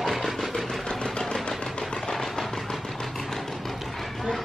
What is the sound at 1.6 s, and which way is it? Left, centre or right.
Vehicle, left.